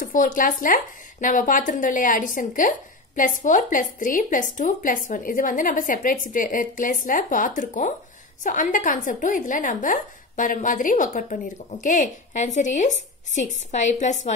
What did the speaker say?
4 கிளாஸ்ல நம்ம பார்த்துருந்தோம் இல்லையா, அடிஷனுக்கு +4 +3 +2 +1. இது வந்து நம்ம செப்பரேட் கிளாஸ்ல பார்த்துருக்கோம். ஸோ அந்த கான்செப்டும் இதில் நம்ம வர மாதிரி ஒர்க் அவுட் பண்ணியிருக்கோம். Okay, answer is 6. 5 + 1.